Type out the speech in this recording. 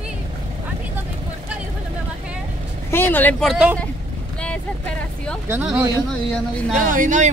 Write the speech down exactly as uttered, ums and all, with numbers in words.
A mí no me importa, yo solo me bajé. Sí, no le importó. La desesperación. Yo no vi, yo no vi, yo no vi nada. Yo no vi, no vi.